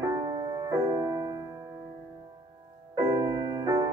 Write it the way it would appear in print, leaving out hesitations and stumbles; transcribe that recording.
(no speech)